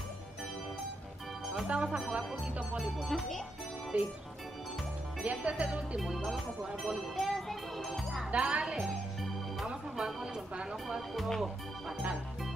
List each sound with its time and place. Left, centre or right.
1.7 s speech: right
2.8 s speech: centre
3.9 s music: right
5.2 s music: right
7.0 s music: centre
8.3 s speech: right
8.7 s music: centre
9.9 s speech: centre
11.1 s speech: centre